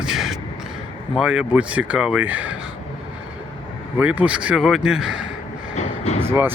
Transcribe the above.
Має бути цікавий випуск сьогодні. З вас.